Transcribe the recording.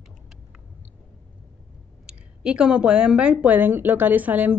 Y como pueden ver, pueden localizar en